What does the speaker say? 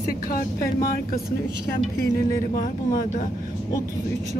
Karper markasının üçgen peynirleri var. Bunlar da 33